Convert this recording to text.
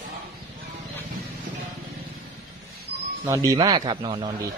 นอนดีมากครับ นอนดี